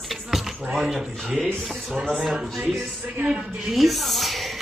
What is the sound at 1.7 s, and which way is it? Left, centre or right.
A woman's voice, centre.